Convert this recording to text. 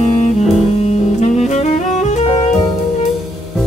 (no speech)